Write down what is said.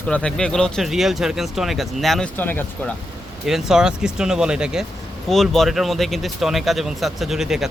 করা থাকবে। এগুলো হচ্ছে রিয়েল ঝাড়খান্ড স্টোনের কাজ, ন্যানো স্টোনের কাজ করা, ইভেন সরাসকি স্টোনে বলে এটাকে। ফুল বডিটার মধ্যে কিন্তু স্টোনের কাজ এবং সাচ্চা জুড়ি দিয়ে কাজ।